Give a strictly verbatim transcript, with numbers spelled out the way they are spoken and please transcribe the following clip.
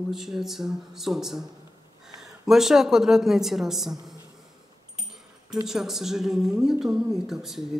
Получается солнце. Большая квадратная терраса. Ключа, к сожалению, нету, ну и так все видно.